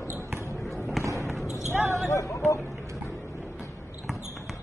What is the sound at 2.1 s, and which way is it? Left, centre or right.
Chatter, left.